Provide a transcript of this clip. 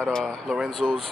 At Lorenzo's.